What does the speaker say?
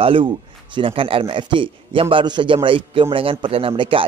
Lalu. Sedangkan Arema FC yang baru saja meraih kemenangan perdana mereka.